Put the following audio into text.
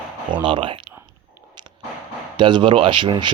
होणार आहे. त्याचबरोबर अश्विन.